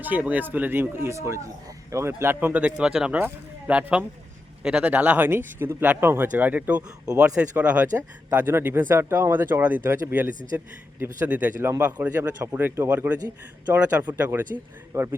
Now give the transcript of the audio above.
এবং এসপিএল রিম ইউজ করেছি। এবং এই প্ল্যাটফর্মটা দেখতে পাচ্ছেন আপনারা, প্ল্যাটফর্ম এটাতে ডালা হয়নি, কিন্তু প্ল্যাটফর্ম হয়েছে। গাড়িটা একটু ওভার সাইজ করা হয়েছে, তার জন্য ডিফেন্সারটাও আমাদের চওড়া দিতে হয়েছে, 42 ইঞ্চের ডিফেন্সার দিতে হয়েছে। লম্বা করেছি আমরা 6 ফুটের একটু ওভার করেছি, চওড়া 4 ফুটটা করেছি। এবার।